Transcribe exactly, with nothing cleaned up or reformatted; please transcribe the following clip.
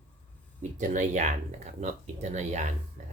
วิจารณญาณนะครับเนาะวิจารณญาณนะครับ